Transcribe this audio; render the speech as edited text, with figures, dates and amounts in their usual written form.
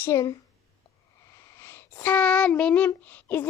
Sen benim.